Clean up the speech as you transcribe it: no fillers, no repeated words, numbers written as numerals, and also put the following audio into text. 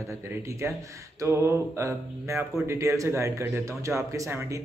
करे, ठीक है। तो मैं आपको डिटेल से गाइड कर देता हूँ। जो आपके 17।